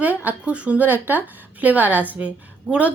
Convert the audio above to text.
আর খুব সুন্দর একটা ফ্লেভার আসবে। গুঁড়ো।